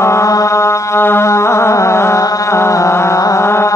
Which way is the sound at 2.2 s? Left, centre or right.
Left.